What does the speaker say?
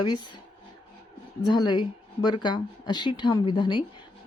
झालंय बरं का, अशी ठाम विधाने.